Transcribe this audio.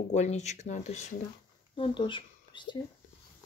Угольничек надо сюда. Ну, он тоже пусти.